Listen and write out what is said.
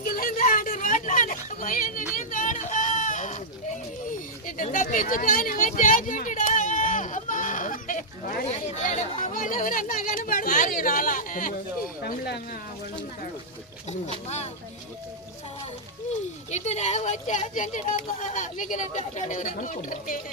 మిగిలింది రోడ్లోనే పోయింది నీ తోడు. ఇటు తప్పించుకొని వచ్చేసింటుడా అమ్మా. ఈడ మా వాళ్ళు ఎవరన్నా కనపడతారు. అమ్మా, ఇటునే వచ్చేసింటుడమ్మా. మిగిలిన ఎవరన్నా ఉంటారు.